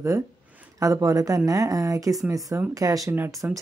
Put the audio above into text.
അതുപോലെ തന്നെ കിസ്മിസും കാഷ്യൂ നട്ട്സും.